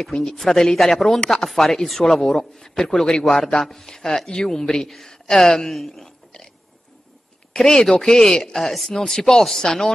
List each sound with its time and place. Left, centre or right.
0.0 s speech: centre
1.2 s speech: centre
1.5 s speech: centre
7.5 s speech: centre